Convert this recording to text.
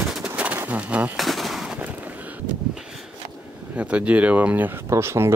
Ага. Это дерево мне в прошлом году.